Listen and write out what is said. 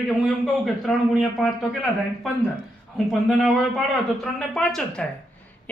કે હું એમ કહું કે 3 ગુણ્યા 5 તો કેટલા થાય? 15. હું 15ના અવયવ પાડવા તો 3 ને 5 જ થાય.